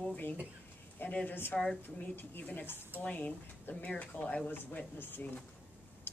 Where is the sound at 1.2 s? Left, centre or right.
Left.